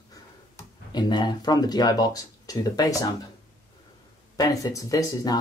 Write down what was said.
in there from the DI box to the bass amp. Benefits of this is now